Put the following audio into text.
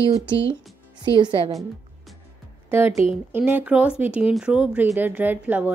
CUT, CU7. 13. In a cross between true breeded red flower